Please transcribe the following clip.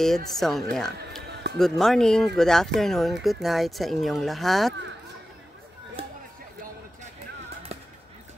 Sonia. Good morning, good afternoon, good night sa inyong lahat.